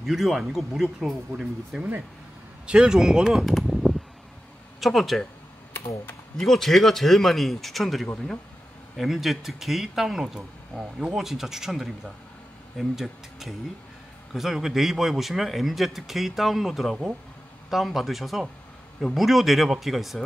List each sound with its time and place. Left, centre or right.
0.0 s a man's voice: centre
1.3 s speech: right
1.8 s speech: centre
6.3 s a man's voice: centre